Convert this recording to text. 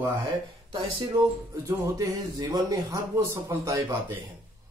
है। तो ऐसे लोग जो होते हैं जीवन में हर वो सफलताएं पाते हैं।